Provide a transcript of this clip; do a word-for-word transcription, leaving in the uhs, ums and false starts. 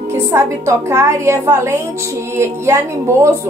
Que sabe tocar e é valente e, e animoso.